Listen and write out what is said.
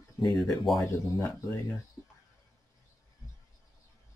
Need a bit wider than that, but there you go.